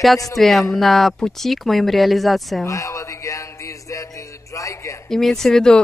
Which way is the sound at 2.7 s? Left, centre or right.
Left.